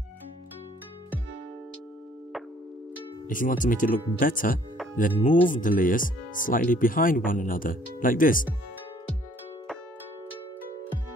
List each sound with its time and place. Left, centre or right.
3.3 s speech: left